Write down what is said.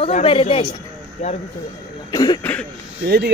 বাইরে দেশ। এইদিকে।